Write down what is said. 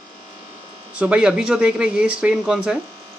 सो भाई अभी जो देख रहे हैं ये स्ट्रेन कौन सा है?